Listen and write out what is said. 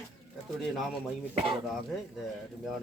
கர்த்தருடைய நாம மகிமைப்படுவதாக. இந்த அருமையான.